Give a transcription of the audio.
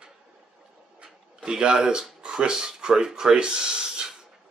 He got his Christ.